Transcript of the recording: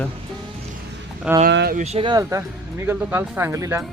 विषय काय झाला होता, मी गेलतो काल सांगलीला.